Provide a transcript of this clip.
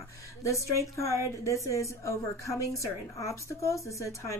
The Strength card, this is overcoming certain obstacles. This is a time